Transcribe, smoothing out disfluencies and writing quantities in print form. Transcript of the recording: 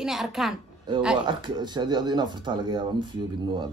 Inay arkaan. Waa arki Shaadi, adi inaa furtaa laga yaabaa, ma fiyoobid no.